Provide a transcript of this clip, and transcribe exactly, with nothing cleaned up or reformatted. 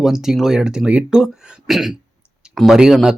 ಒಂದು ತಿಂಗಳು, ಎರಡು ತಿಂಗಳು ಇಟ್ಟು ಮರಿಗಳನ್ನ.